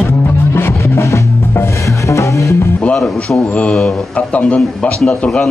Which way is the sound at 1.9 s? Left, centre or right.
Left.